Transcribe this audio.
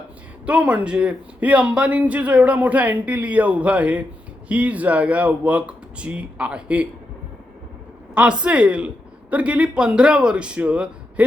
तो म्हणजे ही अंबानींची जो एवढा मोठा अँटिलिया उभा आहे, ही जागा वक्फची आहे. असेल तर गेली 15 वर्ष हे.